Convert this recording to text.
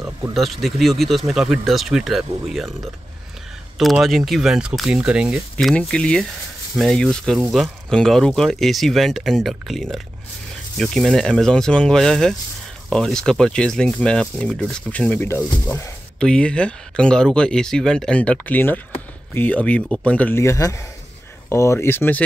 आपको डस्ट दिख रही होगी तो इसमें काफ़ी डस्ट भी ट्रैप हो गई है अंदर। तो आज इनकी वेंट्स को क्लीन करेंगे। क्लीनिंग के लिए मैं यूज़ करूँगा कंगारू का AC vent and duct cleaner, जो कि मैंने अमेज़ोन से मंगवाया है और इसका परचेज़ लिंक मैं अपनी वीडियो डिस्क्रिप्शन में भी डाल दूँगा। तो ये है कंगारू का AC vent and duct cleaner, कि अभी ओपन कर लिया है और इसमें से।